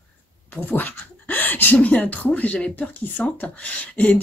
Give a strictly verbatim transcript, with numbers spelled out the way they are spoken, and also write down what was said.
Pour voir. J'ai mis un trou et j'avais peur qu'il sente. Et